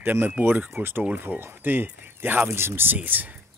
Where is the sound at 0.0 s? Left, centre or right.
Right.